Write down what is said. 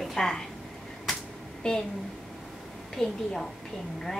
ค่ะ เป็น เพลงเดี่ยวเพลงแร